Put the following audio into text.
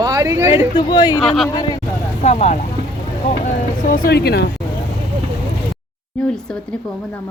എടുത്തു പോയി. സവാള സോസ് ഒഴിക്കണോ? പിന്നെ ഉത്സവത്തിന് പോകുമ്പോൾ.